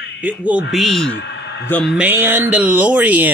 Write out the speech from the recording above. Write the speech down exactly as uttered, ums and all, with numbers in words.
It will be The Mandalorian.